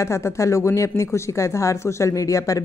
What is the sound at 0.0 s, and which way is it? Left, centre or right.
A woman's voice, left.